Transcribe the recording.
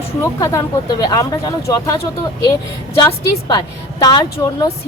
সুরক্ষা দান করতে হবে। আমরা যেন যথাযথ জাস্টিস পাই, তার জন্য।